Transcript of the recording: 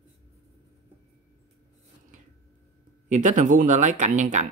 Diện tích hình vuông ta lấy cạnh nhân cạnh.